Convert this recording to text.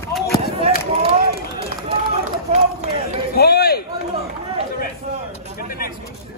Point. Get the next one.